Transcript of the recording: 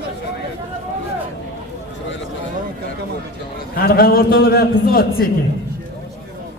Qani, qani o'rtoqlar, qizyapti sekin.